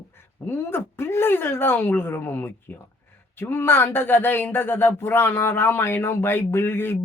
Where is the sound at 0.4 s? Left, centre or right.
Left.